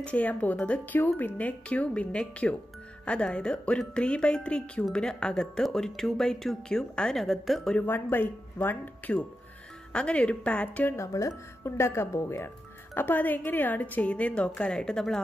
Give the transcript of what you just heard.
ചെയ്യാൻ പോകുന്നത് cube in a cube in a cube. അതായത് ഒരു 3 by 3 ക്യൂബിന് അകത്ത് ഒരു 2 by 2 cube, അതിനകത്ത് ഒരു 1 by 1 cube, അങ്ങനെ ഒരു പാറ്റേൺ നമ്മൾ ഉണ്ടാക്കാൻ പോവുകയാണ്. അപ്പോൾ അതെങ്ങനെയാണ് ചെയ്യുന്നതെന്ന് നോക്കാനായിട്ട് നമ്മൾ